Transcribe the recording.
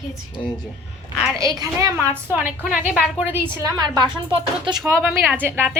এই যে। আর এখানে মাছ তো অনেকক্ষণ আগে বার করে দিয়েছিলাম, আর বাসনপত্র তো সব আমি রাতে।